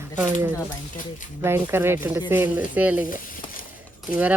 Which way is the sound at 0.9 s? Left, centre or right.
Left.